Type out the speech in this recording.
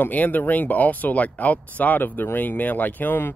in the ring, but also like outside of the ring, man. Like him